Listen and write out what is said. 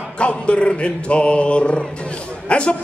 Kanderen in het haar. En ze